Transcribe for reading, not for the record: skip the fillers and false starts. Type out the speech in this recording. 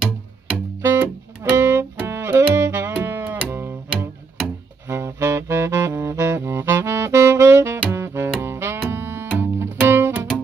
(no speech)